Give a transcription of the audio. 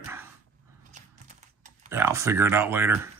Yeah, I'll figure it out later.